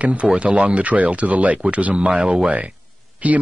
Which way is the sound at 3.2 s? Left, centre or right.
Right.